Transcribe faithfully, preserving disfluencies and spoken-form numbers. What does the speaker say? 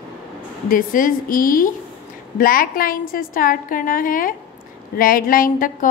This is E. Black line से start करना है, रेड लाइन तक।